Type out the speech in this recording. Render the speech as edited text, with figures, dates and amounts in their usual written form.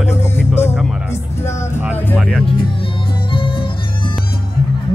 Un poquito de cámara al mariachi.